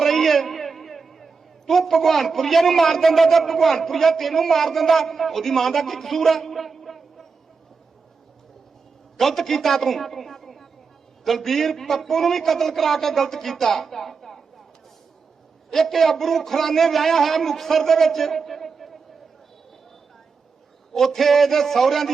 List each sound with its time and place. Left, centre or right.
0.0 s a man's voice: centre
9.1 s a man's voice: centre
15.7 s a man's voice: centre
20.9 s a man's voice: centre